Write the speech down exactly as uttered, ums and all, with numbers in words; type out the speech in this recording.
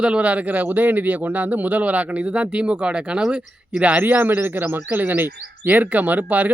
முதல்வராக இருக்கிற உதயநிதியை கொண்டாந்து முதல்வராக்கணும். இதுதான் திமுகவோட கனவு. இதை அறியாமல் இருக்கிற மக்கள் இதனை ஏற்க மறுப்பார்கள்.